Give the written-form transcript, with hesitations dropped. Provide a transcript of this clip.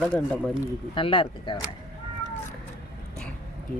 கண்ட மாதிரி இருக்குது. நல்லா இருக்கு கிழங்கு.